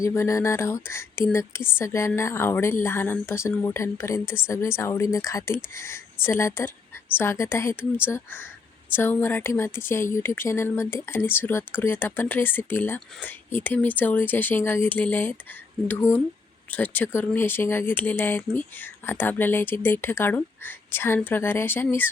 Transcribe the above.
बनवणार आहोत ती नक्कीच सगळ्यांना आवडेल, लहानांपासून मोठ्यांपर्यंत सगळेच आवडीनं खातील. चला तर स्वागत आहे तुमचं चव मराठी मातीच्या यूट्यूब चॅनलमध्ये आणि सुरुवात करूयात आपण रेसिपीला. इथे मी चवळीच्या शेंगा घेतलेल्या आहेत, धुवून स्वच्छ करून ह्या शेंगा घेतलेल्या आहेत मी. आता आपल्याला याचे देठं काढून छान प्रकारे अशा.